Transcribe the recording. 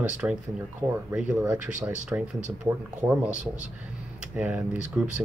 To strengthen your core. Regular exercise strengthens important core muscles, and these groups